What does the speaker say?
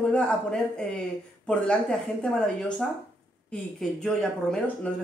Vuelve a poner por delante a gente maravillosa y que yo ya por lo menos no les